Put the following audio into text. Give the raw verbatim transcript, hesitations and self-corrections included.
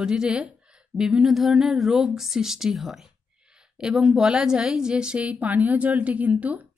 শরীরে বিভিন্ন ধরনের রোগ সৃষ্টি হয় এবং বলা যায় যে সেই পানীয় জলটি কিন্তু।